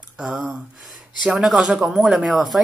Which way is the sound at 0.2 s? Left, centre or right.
Centre.